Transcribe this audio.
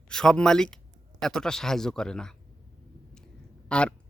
সব মালিক এতটা সাহায্য করে না। আর।